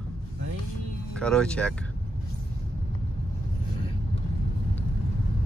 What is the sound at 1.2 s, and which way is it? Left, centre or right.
Speech, centre.